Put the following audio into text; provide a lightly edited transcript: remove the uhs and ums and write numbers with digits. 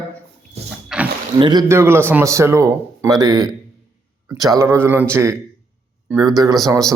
నిరుద్యోగుల సమస్యలు మరి చాలా రోజుల నుంచి నిరుద్యోగుల సమస్యలు.